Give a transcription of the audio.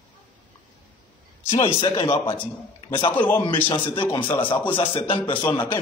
Sinon, il sait quand il va partir. Mais c'est à cause de votre méchanceté comme ça, là, c'est à cause de ça, certaines personnes, là, quand ils